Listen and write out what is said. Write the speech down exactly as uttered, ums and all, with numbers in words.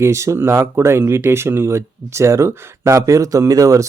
నాకు కూడా ఇన్విటేషన్ ఇచ్చారు. నా పేరు తొమ్మిదో వరుస.